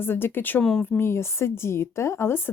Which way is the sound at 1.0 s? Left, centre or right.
Left.